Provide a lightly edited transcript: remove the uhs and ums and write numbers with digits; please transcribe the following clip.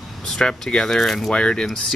Strapped together and wired in